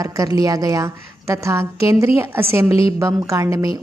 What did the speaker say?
कर लिया गया तथा केंद्रीय असेंबली बम कांड में।